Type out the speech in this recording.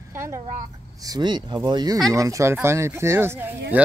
Found a rock. Sweet. How about you? You want to try to find any potatoes? Yeah.